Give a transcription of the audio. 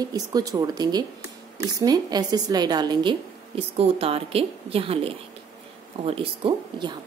इसको छोड़ देंगे, इसमें ऐसे सिलाई डालेंगे, इसको उतार के यहाँ ले आएंगे और इसको यहाँ।